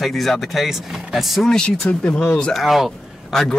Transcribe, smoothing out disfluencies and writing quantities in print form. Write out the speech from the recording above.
Take these out the case. As soon as she took them hoes out, I